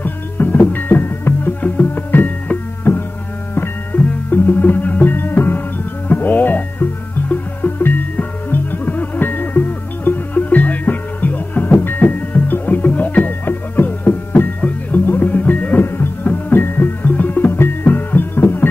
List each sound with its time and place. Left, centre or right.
0.0 s music: left
2.9 s music: left